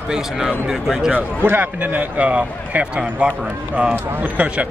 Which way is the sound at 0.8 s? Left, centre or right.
Centre.